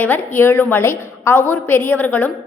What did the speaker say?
தலைவர் ஏழுமலை, அவ்வூர் பெரியவர்களும்.